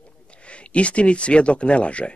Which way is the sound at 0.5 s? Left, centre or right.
Left.